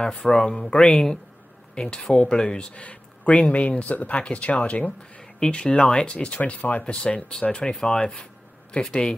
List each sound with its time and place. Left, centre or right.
0.0 s speech: centre
5.2 s speech: centre